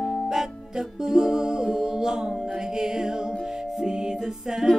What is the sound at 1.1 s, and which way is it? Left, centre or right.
Music, centre.